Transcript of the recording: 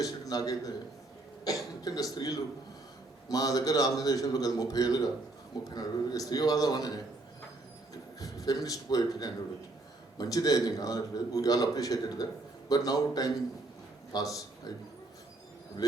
నాకైతే ముఖ్యంగా స్త్రీలు మా దగ్గర ఆంధ్రదేశంలో గత 30 ఏళ్ళుగా, 34 ఏళ్ళుగా స్త్రీవాదం అనే ఫెమినిస్ట్ పోయిటరీ అని మంచిదే, నేను కాదనట్లేదు. We all appreciated that, but now time pass.